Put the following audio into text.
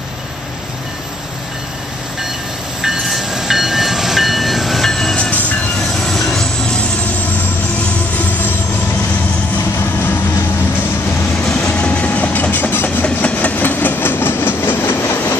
(no speech)